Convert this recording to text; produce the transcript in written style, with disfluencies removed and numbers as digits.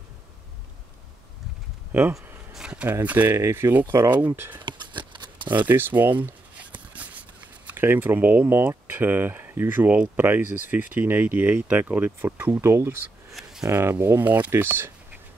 Yeah, and if you look around, this one came from Walmart. Usual price is $15.88. I got it for $2. Walmart is